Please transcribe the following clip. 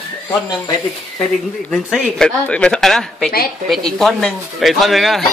ท่อนหนึ่ง เป็ดอีกหนึ่งซี่ เป็ดอะไรนะ เป็ดอีกท่อนหนึ่ง เป็ดท่อนหนึ่งนะ